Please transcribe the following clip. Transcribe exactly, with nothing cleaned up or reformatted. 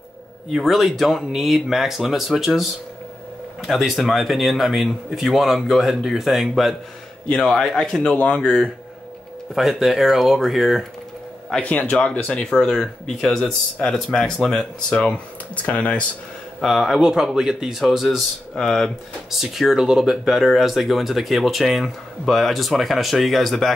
You really don't need max limit switches, at least in my opinion. I mean, if you want them, go ahead and do your thing. But, you know, I, I can no longer, if I hit the arrow over here, I can't jog this any further because it's at its max limit. So it's kinda nice. Uh, I will probably get these hoses uh, secured a little bit better as they go into the cable chain, but I just wanna kinda show you guys the back.